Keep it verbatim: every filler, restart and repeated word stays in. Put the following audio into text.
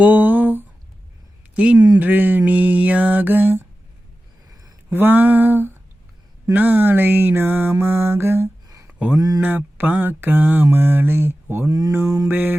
போ இன்று நீயாக, வா நாளை நாமாக, உன்னை பார்க்காமலே ஒன்னும்.